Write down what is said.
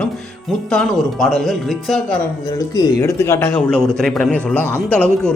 முத்தான ஒரு பாடல்கள், ரிக்ஷாக்காரங்களுக்கு எடுத்துக்காட்டாக உள்ள ஒரு திரைப்படம்னே சொல்லலாம். அந்த அளவுக்கு ஒரு